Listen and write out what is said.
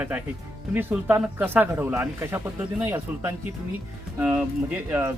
आहे. तुम्ही सुलतान कसा घडवला आणि कशा पद्धतीनं या सुलतानची तुम्ही म्हणजे